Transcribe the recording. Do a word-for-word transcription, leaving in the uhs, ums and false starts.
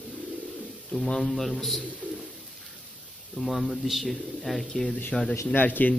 Dumanlarımız. Dumanlı dişi, erkeği dışarıda. Şimdi erkeğin